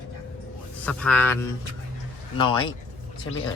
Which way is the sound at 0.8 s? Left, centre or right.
Centre.